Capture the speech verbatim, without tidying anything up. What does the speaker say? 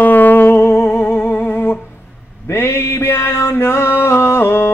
Baby, I don't know.